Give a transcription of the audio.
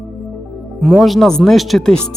Можна знищити.